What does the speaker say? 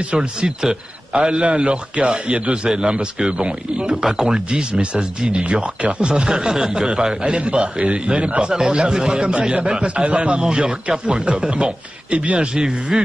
Sur le site Alain Llorca, il y a deux L, hein, parce que bon, il peut pas qu'on le dise, mais ça se dit Llorca. Il veut pas. Elle aime pas. Il aime pas. L'appelez pas comme ça, Isabelle, parce qu'il fera pas à manger. Llorca.com. Bon, eh bien, j'ai vu.